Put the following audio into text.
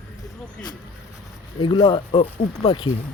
এগুলো উট পাখি।